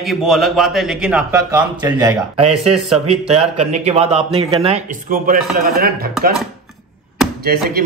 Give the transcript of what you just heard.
वो अलग बात है, लेकिन आपका काम चल जाएगा। ऐसे सभी तैयार करने के बाद आपने क्या करना है, इसके ऊपर ऐसे लगा देना ढक्कन, जैसे कि।